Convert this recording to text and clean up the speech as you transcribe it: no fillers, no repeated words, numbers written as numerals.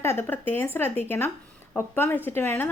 അത് പ്രത്യേകം ശ്രദ്ധിക്കണം. ഒപ്പം വെച്ചിട്ട് വേണം.